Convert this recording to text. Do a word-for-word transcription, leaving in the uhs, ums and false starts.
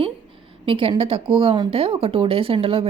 మీకు ఎండ తక్కువగా ఉంటే ఒక టూ డేస్ ఎండలో.